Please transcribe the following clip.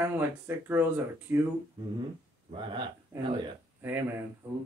Like thick girls that are cute. Mm-hmm. Why not? And, Hell yeah. Hey, man.